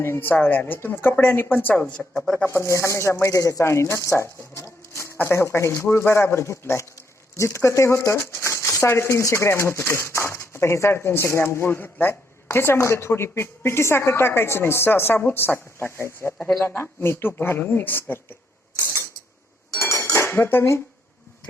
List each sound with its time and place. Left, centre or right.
0.0 s a woman's voice: left; by 2.4 s centre
2.5 s speech: left
16.4 s speech: centre
16.6 s a woman's voice: left
19.7 s cutlery: left